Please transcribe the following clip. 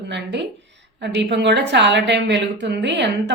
ఉందండి. ఆ దీపం కూడా చాలా టైం వెలుగుతుంది. ఎంత